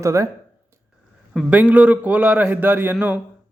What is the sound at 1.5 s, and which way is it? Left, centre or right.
A man's voice, centre.